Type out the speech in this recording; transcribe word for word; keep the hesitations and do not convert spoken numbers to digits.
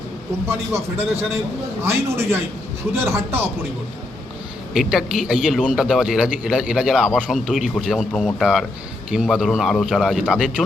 Company বা ফেডারেশনের আইন অনুযায়ী সুদের হারটা অপরিবর্তিত। এটা কি এই যে লোনটা দেওয়া যায়, এরা যে এরা এরা যারা আবাসন তৈরি করছে, যেমন প্রমোটার কিংবা ধরুন আরও যারা আছে, তাদের জন্য?